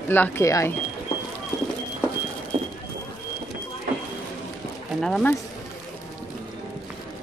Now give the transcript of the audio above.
Las que hay. Pues nada más.